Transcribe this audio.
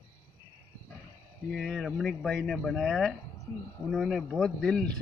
ये रमणीक भाई ने बनाया है। उन्होंने बहुत दिल।